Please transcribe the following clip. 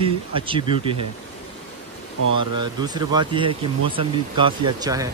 अच्छी ब्यूटी है। और दूसरी बात यह है कि मौसम भी काफ़ी अच्छा है।